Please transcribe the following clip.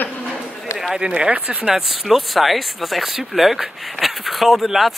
We rijden in de rechten vanuit Slot Zeist. Het was echt superleuk. En vooral de laatste.